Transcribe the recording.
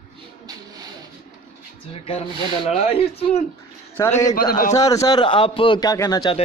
Sir, आप क्या कहना चाहते हैं?